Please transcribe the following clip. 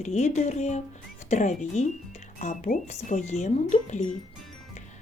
Дерев, в траві або в своєму дуплі.